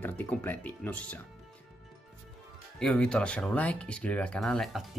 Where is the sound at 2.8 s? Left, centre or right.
Centre.